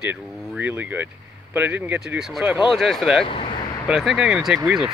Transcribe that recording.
Did really good. But I didn't get to do so much. So I apologize for that, but I think I'm going to take Weasel.